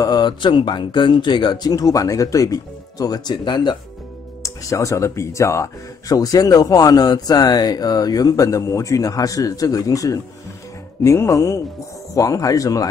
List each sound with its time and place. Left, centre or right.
0.0 s a sound: left
0.4 s speech: left
3.4 s speech: left
4.4 s speech: left
11.1 s speech: left